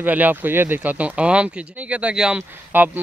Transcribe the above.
पहले आपको ये दिखाता हूँ, आवाम की नहीं कहता कि हम आप।